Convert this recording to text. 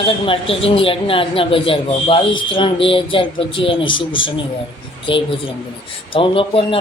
Junagadh marketing યાર્ડના આજના બજાર ભાવ 22/3/2025 અને શુભ શનિવાર. જય બજરંગબલી. ઘઉં લોકવનના.